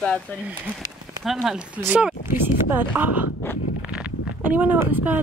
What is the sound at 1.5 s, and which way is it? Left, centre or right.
Speech, centre.